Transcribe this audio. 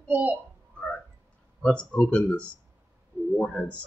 All right, let's open this Warhead.